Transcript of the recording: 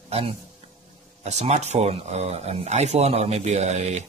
a smartphone or an iPhone or maybe a